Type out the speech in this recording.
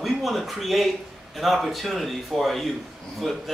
We want to create an opportunity for our youth.